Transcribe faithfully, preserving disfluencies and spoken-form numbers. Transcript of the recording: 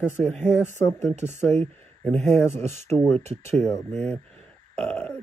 I said, has something to say and has a story to tell, man. Uh,